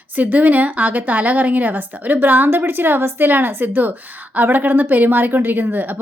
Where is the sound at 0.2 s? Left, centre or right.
Right.